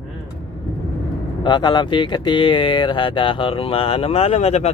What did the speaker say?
كلام في كثير هذا حرمة. أنا معلوم هذا.